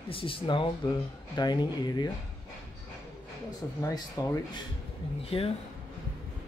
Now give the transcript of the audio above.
This is now the dining area. Lots of nice storage in here.